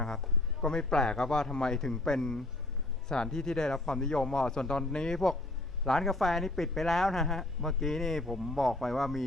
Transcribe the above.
นะครับ ก็ไม่แปลกครับว่าทำไมถึงเป็น สถานที่ที่ได้รับความนิยมว่าส่วนตอนนี้พวกร้านกาแฟนี่ปิดไปแล้วนะฮะ เมื่อกี้นี่ผมบอกไปว่ามี